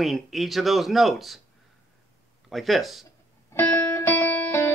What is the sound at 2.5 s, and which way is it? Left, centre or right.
Speech, centre.